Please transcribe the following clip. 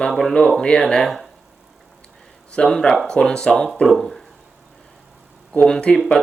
มาบนโลกนี้นะ สำหรับคนสองกลุ่ม กลุ่มที่ป